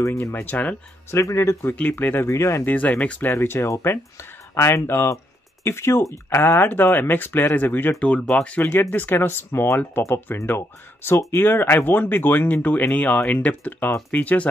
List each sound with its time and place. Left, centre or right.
0.0 s speech: left
0.3 s speech: left
1.1 s speech: left
1.8 s speech: left
2.6 s speech: left
3.3 s speech: left
8.3 s speech: centre
8.5 s speech: left